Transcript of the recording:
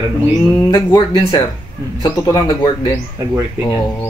Ng mga ibon? Nag-work din, sir. Sa totoo lang, nag-work din. Nag-work din yan. Oo.